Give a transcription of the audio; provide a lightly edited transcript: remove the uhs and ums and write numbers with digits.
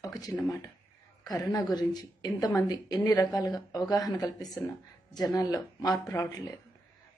ఒక చిన్న మాట, కరోనా గురించి ఎంతమంది ఎన్ని రకాలుగా అవగాహన కల్పిస్తున్నా జనాల్లో మార్పు రావట్లేదు.